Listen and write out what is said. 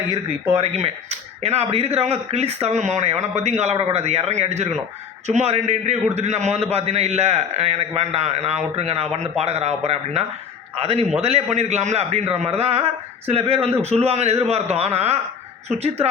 இருக்குது இப்போ வரைக்குமே. ஏன்னா அப்படி இருக்கிறவங்க கிழிச்சு தள்ளணும் அவனை, எவனை பற்றியும் கவலைப்படக்கூடாது, இறங்கி அடிச்சிருக்கணும். சும்மா 2 இன்டர்வியூ கொடுத்துட்டு நம்ம வந்து பார்த்தீங்கன்னா இல்லை எனக்கு வேண்டாம், நான் விட்டுருங்க, நான் வந்து பாடகர் ஆக போகிறேன் அப்படின்னா அதை நீ முதலே பண்ணியிருக்கலாம்ல அப்படின்ற மாதிரி தான் சில பேர் வந்து சொல்லுவாங்கன்னு எதிர்பார்த்தோம். ஆனால் சுசித்ரா.